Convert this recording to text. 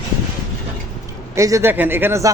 এই যে দেখেন, এখানে।